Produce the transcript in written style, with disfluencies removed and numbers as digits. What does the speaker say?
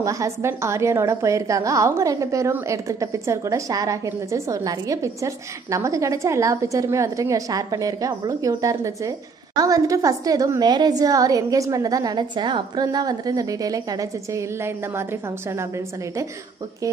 அவங்க ஹஸ்பண்ட் ஆரியனோட போயிருக்காங்க. அவங்க ரெண்டு பேரும் எடுத்துக்கிட்ட பிக்சர் கூட ஷேர் ஆகியிருந்துச்சு. ஸோ நிறைய பிக்சர்ஸ் நமக்கு கிடைச்ச எல்லா பிக்சருமே வந்துட்டு இங்கே ஷேர் பண்ணியிருக்கேன். அவ்வளோ க்யூட்டாக இருந்துச்சு. நான் வந்துட்டு ஃபஸ்ட்டு ஏதோ marriage R engagement தான் நினச்சேன். அப்புறம் தான் வந்துட்டு இந்த டீட்டெயிலே கிடச்சிச்சு, இல்லை இந்த மாதிரி ஃபங்க்ஷன் அப்படின்னு சொல்லிட்டு. ஓகே.